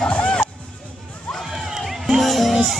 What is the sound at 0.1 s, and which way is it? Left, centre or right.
Music, left.